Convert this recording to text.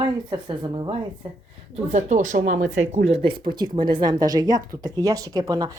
Все замивається. Тут за те, що у мами цей кулер десь потік, ми не знаємо навіть як. Тут такі ящики.